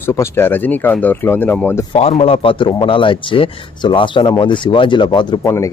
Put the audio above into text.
Super star Rajinikanth அவர்களை வந்து நம்ம வந்து ஃபார்மலாக பார்த்து ரொம்ப நாள் ஆச்சு. ஸோ லாஸ்ட்டாக நம்ம வந்து சிவாஜியில் பார்த்துருப்போம்னு நினைக்கிறேன்.